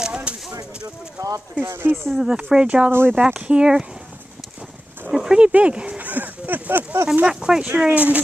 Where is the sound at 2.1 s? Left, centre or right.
Centre.